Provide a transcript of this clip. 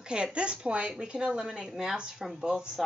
Okay, at this point, we can eliminate mass from both sides.